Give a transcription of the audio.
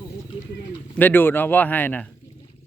ได้ดูดเอาบ่ไฮ่น่ะ